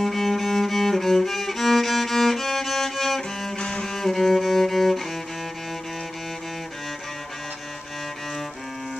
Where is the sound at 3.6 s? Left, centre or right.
Left.